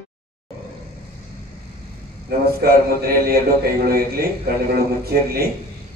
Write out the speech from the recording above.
ನಮಸ್ಕಾರ ಮುದ್ರೆಯಲ್ಲಿ ಎರಡು ಕೈಗಳು ಇರಲಿ, ಕಣ್ಣುಗಳು ಮುಚ್ಚಿರಲಿ.